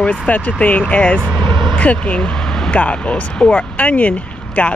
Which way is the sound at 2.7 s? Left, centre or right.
Left.